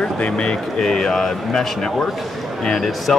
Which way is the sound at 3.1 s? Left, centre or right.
Centre.